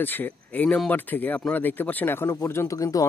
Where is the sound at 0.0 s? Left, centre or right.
Left.